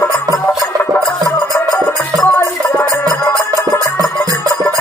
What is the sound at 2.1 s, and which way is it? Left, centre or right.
Music, right.